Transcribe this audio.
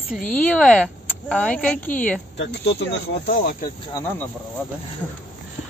Счастливая. Ай, какие. Как кто-то нахватал, а как она набрала, да?